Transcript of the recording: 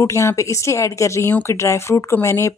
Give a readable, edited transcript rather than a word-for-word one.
यहाँ पे इसलिए ऐड कर रही हूँ कि ड्राई फ्रूट को मैंने